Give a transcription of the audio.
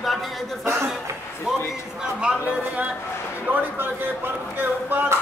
बैठे हैं इधर सामने, वो भी इसमें भाग ले रहे हैं। लोहड़ी पर के पर्व के ऊपर।